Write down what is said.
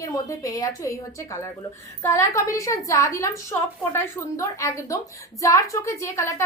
এর মধ্যে পেয়ে যাচ্ছ। এই হচ্ছে কালারগুলো, কালার কম্বিনেশন যা দিলাম সব কটাই সুন্দর একদম। যার চোখে যে কালারটা।